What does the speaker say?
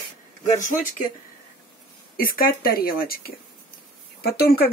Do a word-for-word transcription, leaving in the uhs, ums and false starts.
Горшочки, искать тарелочки. Потом, когда